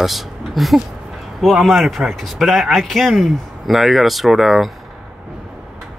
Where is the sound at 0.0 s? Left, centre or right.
Centre.